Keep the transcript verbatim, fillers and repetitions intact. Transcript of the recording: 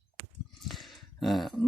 Е,